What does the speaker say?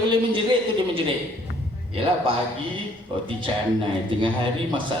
Boleh menjerit tu dia menjerit. Yalah, pagi roti canai, tengah hari masak.